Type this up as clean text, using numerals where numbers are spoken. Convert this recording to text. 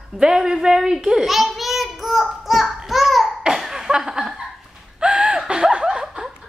Very, very good. Very good, good, good.